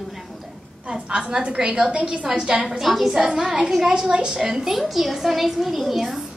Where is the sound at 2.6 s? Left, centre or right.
Centre.